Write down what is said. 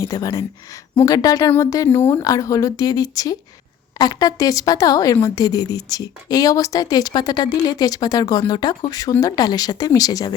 নিতে পারেন। মুগের ডালটার মধ্যে নুন আর হলুদ দিয়ে দিচ্ছি। একটা তেজপাতাও এর মধ্যে দিয়ে দিচ্ছি। এই অবস্থায় তেজপাতাটা দিলে তেজপাতার গন্ধটা খুব সুন্দর ডালের সাথে মিশে যাবে।